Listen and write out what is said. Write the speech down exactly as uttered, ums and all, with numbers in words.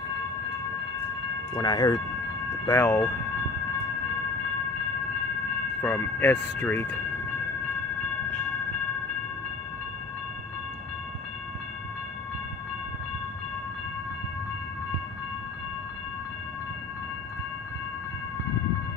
When I heard the bell from S Street.